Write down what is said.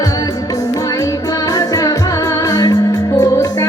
আজ তোমায় বাঁচাবার।